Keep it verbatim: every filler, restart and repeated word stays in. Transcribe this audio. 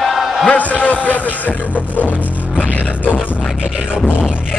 Listen up, brothers, send a report. My inner thoughts like an inner war.